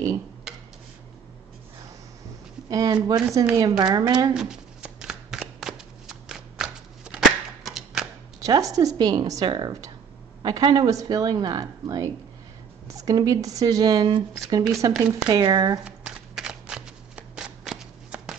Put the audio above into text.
And what is in the environment? Justice being served. I kind of was feeling that, like, it's going to be a decision. It's going to be something fair.